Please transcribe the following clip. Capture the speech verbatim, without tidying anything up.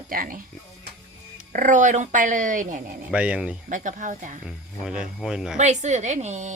จ้านี่โรยลงไปเลยเนี่ยเนี่ยเนี่ย ใบยังนี่ ใบกะเพราจ้า อืมห้อยเลยห้อยหน่อย ใบซื้อได้นี่